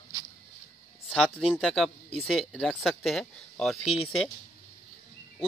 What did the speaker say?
7 दिन तक आप इसे रख सकते हैं और फिर इसे।